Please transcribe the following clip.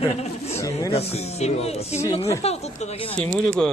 シム力。 SIM の型を取っただけなん SIM 力。